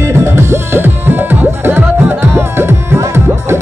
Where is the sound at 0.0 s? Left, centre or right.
Right.